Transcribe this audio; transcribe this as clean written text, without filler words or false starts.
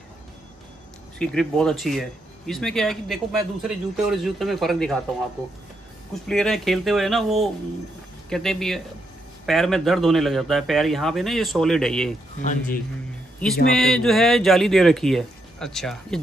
इसकी ग्रिप बहुत अच्छी है। इसमें क्या है कि देखो, मैं दूसरे जूते और इस जूते में फ़र्क दिखाता हूँ आपको। कुछ प्लेयर हैं खेलते हुए ना, वो कहते हैं भी पैर में दर्द होने लग जाता है, पैर यहाँ पे ना ये सॉलिड है ये। हाँ जी। इसमें जो है जाली दे रखी है। अच्छा।